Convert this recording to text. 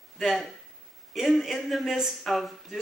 That in the midst of